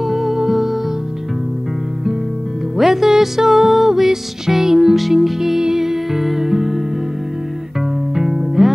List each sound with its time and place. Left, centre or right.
0.0 s music: centre
2.8 s music: centre
8.1 s music: centre